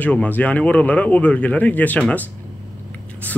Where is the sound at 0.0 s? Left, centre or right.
Left.